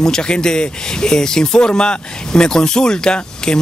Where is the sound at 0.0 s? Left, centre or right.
Centre.